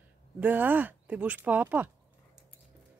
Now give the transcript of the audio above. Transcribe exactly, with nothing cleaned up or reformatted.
Да, ты будешь папа.